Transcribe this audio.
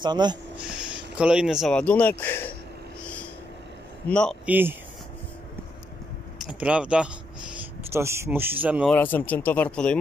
Stanę. Kolejny załadunek. No i prawda, ktoś musi ze mną razem ten towar podejmować.